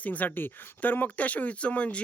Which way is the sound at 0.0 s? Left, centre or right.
Centre.